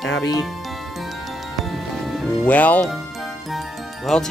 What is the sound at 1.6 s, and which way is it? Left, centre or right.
Music, centre.